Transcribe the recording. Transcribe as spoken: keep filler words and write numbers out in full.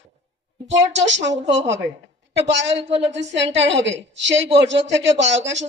বর্জ্য সংগ্রহ হবে, একটা বায়োইকোলজি সেন্টার হবে, সেই বর্জ্য থেকে বায়োগ্যাস।